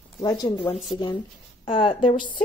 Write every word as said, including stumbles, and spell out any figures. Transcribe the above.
Legend once again. Uh, there were six.